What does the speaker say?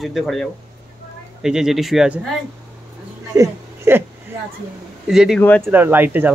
জেঠিদের ঘরে যাবো। এই যে জেঠি শুয়ে আছে, জেঠি ঘুমাচ্ছে, তার লাইটটা জ্বালা।